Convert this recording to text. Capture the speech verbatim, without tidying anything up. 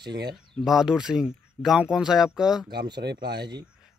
सिंह है। बहादुर सिंह। गांव कौन सा है आपका? गांव सरेपरा है जी।